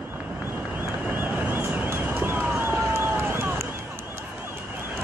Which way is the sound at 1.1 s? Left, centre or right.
Right.